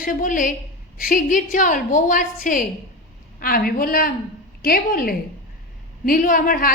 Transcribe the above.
এসে বললে, শিগগির চল, বউ আসছে। আমি বললাম, কে বললে? নীলু আমার হাত।